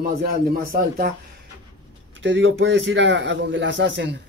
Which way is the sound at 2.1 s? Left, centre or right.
Right.